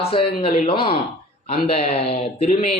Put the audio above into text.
வாசகங்களிலும் அந்த திருமேனி.